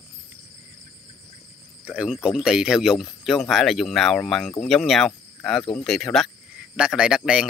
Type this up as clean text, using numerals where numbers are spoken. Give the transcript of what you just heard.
Cũng tùy theo vùng chứ không phải là vùng nào mằng cũng giống nhau. Đó, cũng tùy theo đất. Đất ở đây đất đen.